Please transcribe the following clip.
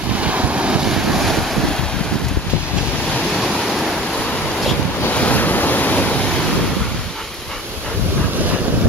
(no speech)